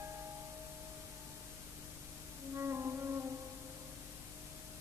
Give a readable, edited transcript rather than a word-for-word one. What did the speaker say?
(no speech)